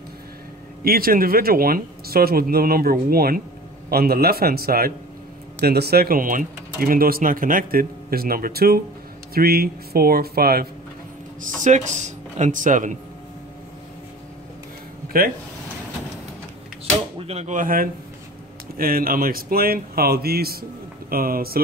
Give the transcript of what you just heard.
Each individual one starts with the number 1 on the left hand side. Then the second one, even though it's not connected, is number 2, 3, 4, 5, 6, and 7. Okay, so we're gonna go ahead and I'm gonna explain how these